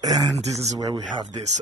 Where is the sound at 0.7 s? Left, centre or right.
Right.